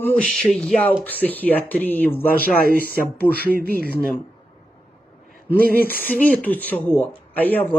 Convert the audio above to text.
Тому що я в психіатрії вважаюся божевільним. Не від світу цього, а я